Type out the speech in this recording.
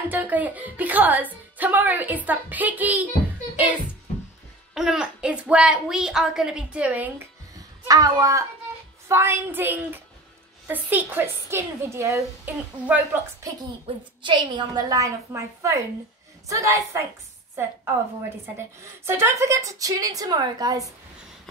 And don't go yet, because tomorrow is the Piggy is where we are going to be doing our finding the secret skin video in Roblox Piggy with Jamie on the line of my phone. So guys, thanks. Oh, I've already said it. So don't forget to tune in tomorrow, guys.